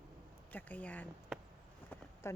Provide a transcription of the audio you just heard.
จักรยาน ตอน